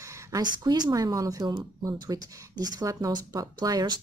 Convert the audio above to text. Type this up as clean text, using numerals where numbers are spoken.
I squeeze my monofilament with these flat nose pliers.